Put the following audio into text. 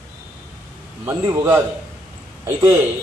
మంది ఉగాది. అయితే.